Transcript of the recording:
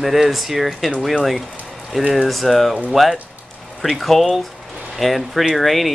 It is here in Wheeling. It is wet, pretty cold, and pretty rainy.